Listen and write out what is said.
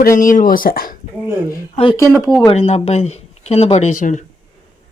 ఇప్పుడే నీళ్ళు పోసా. అది కింద పువ్వు పడింది, అబ్బాయి కింద పడేసాడు.